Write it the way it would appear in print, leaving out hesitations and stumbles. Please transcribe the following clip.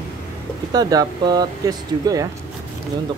Kita dapat case juga ya. Ini untuk